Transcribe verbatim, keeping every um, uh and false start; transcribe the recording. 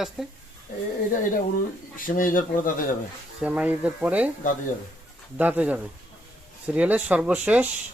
আসতে? এ- এটা এটা গরু সেমে ঈদের পরে দাঁতে যাবে। সেমাই ঈদের পরে দাঁতে যাবে। দাঁতে যাবে। সিরিয়ালের সর্বশেষ।